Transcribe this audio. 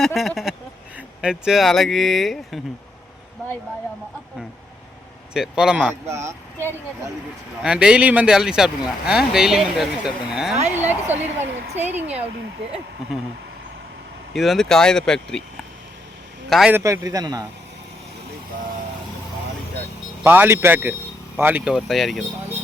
அச்சோ அழகு. பாய் பாய். ஆமா. சரி போலாமா? சரிங்க. டெய்லியும் வந்து இளநீ சாப்பிடுங்களா? டெய்லியும் வந்து இளநீ சாப்பிடுங்க. யார் இல்லாட்டி சொல்லிடுவானுங்க சரிங்க அப்படின்ட்டு. இது வந்து காகித ஃபேக்ட்ரி. காகித factory தானேண்ணா? Poly bag, poly cover தயாரிக்கிறது.